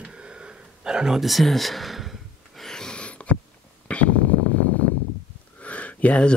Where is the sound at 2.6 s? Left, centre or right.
Centre.